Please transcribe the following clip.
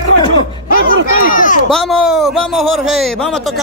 Vamos, vamos, Jorge, vamos a tocar.